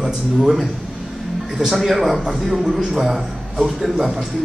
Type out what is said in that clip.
Antolatzen dugu hemen. Eta esan behar, partidun buruz, aurten, partidu.